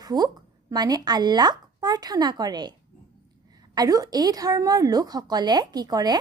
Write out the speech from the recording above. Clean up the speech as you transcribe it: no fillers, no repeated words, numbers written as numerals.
ভোক মানে আল্লাক প্ৰাৰ্থনা কৰে। আৰু এই ধৰ্মৰ লোকসকলে কি কৰে?